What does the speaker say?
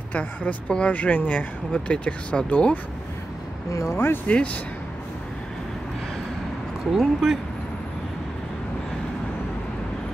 Это расположение вот этих садов. Ну а здесь клумбы.